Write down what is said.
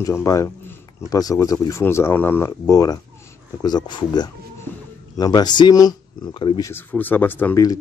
Ambayo unapaswa kuweza kujifunza au namna bora ya kuweza kufuga. Namba ya simu nikukaribisha 0762.